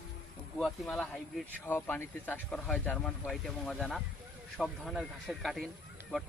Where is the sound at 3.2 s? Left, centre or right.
Centre.